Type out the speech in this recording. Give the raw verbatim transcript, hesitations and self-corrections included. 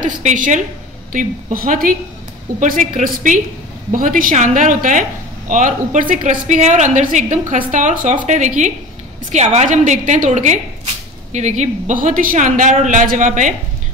Special. तो ये बहुत ही ऊपर से क्रिस्पी, बहुत ही शानदार होता है और ऊपर से क्रिस्पी है और अंदर से एकदम खस्ता और सॉफ्ट है। देखिए इसकी आवाज़ हम देखते हैं तोड़ के, ये देखिए बहुत ही शानदार और लाजवाब है।